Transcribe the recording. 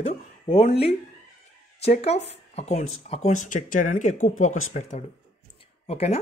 Only check of accounts, accounts check చేయడానికి ఎక్కువ focus పెడతాడు. ఓకేనా?